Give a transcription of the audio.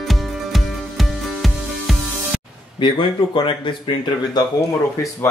We are going to connect this printer with the home or office